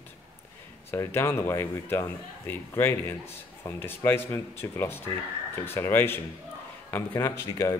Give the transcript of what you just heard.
So down the way we've done the gradients from displacement to velocity to acceleration, and we can actually go